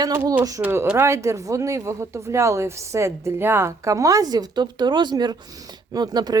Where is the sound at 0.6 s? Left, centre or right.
Right.